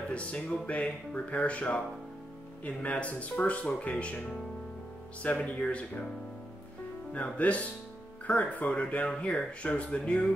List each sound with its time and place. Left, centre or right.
0.1 s speech: centre
5.2 s speech: centre
7.1 s speech: centre